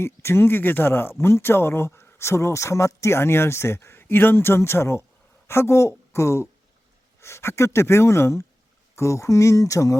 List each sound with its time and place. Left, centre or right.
0.0 s speech: left